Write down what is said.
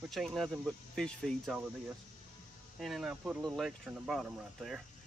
Which ain't nothing but fish feeds, all of this. And then I put a little extra in the bottom right there.